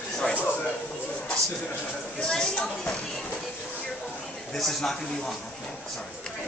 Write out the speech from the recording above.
Sorry. This is not going to be long, okay? Sorry.